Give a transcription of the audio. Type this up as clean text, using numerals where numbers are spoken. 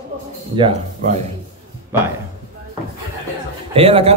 Ya, vaya, vaya. Ella la canta.